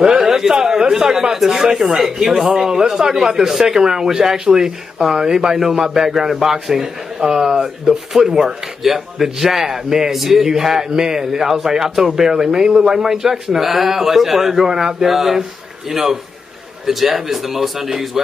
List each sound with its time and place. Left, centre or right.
0.0 s a sound: centre
0.4 s a man's voice: centre
2.7 s a man's voice: centre